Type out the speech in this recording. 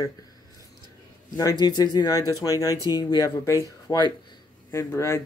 1969 to 2019, we have a base white and red.